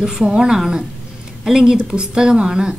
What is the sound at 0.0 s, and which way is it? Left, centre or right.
A woman's voice, centre.